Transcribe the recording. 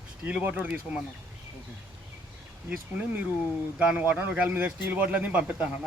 Steel bottle ఒకటి తీసుకోమన్నారు. తీసుకుని మీరు దాన్ని వాడండి. ఒకవేళ మీ దగ్గర స్టీల్ బాటిల్ అది నేను పంపిస్తాను.